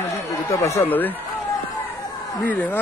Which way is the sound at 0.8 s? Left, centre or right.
Left.